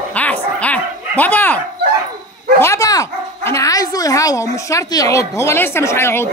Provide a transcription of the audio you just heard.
أحسن. بابا بابا أنا عايزه يهوهو، مش شرط يعض، هو لسه مش هيعض.